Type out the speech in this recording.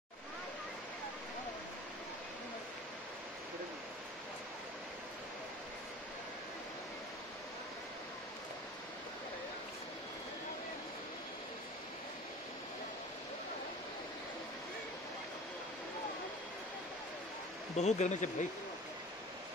बहुत गर्मी छे भाई।